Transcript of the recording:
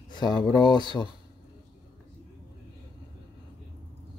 Sabroso.